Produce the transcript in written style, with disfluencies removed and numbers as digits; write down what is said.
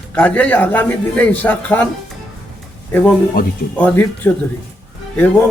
কাজেই আগামী দিনে ইশাক খান এবং অধীর চৌধুরী এবং